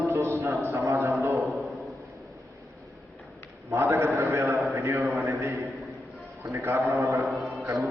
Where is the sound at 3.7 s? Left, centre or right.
Right.